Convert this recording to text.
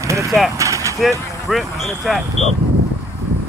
And attack. Tip, rip, and attack. Go.